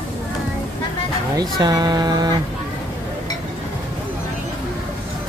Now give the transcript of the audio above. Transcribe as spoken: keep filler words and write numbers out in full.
Aisha.